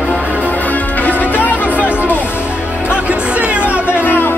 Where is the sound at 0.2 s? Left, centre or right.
Right.